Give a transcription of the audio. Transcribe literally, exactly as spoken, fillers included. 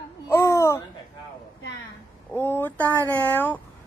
โอ้ จ้า โอ้ตายแล้ว